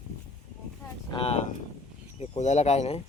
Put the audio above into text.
हां, ते खोदायला काय नाही.